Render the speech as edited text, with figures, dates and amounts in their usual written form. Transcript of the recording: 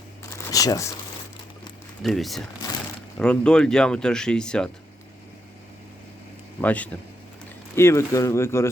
Зараз. Дивіться. Рондоль діаметр 60. Бачите? І використовуємо.